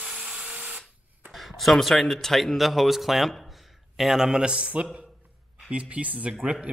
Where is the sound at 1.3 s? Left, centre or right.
Centre.